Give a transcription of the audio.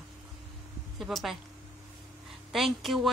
Say bye bye. Thank you.